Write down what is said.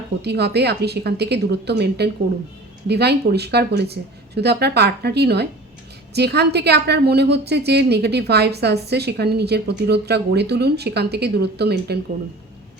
ক্ষতি হবে, আপনি সেখান থেকে দূরত্ব মেনটেন করুন। ডিভাইন পরিষ্কার বলেছে, শুধু আপনার পার্টনারই নয়, যেখান থেকে আপনার মনে হচ্ছে যে নেগেটিভ ভাইবস আসছে, সেখানে নিজের প্রতিরোধটা গড়ে তুলুন, সেখান থেকে দূরত্ব মেনটেন করুন।